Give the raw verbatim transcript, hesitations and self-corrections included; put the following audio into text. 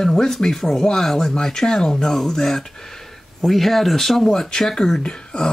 Been with me for a while in my channel know that we had a somewhat checkered uh,